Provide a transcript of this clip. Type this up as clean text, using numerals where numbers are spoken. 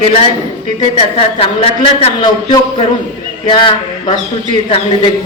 केलाय, तिथे त्याचा चांगल्यातला चांगला उपयोग करून या वास्तूची चांगली देखभाल.